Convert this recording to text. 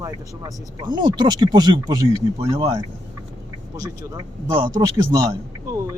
Знаєте, що у нас є план. Ну, трошки пожив по житті, понимаєте? По життю, так? Да, трошки знаю. Ну,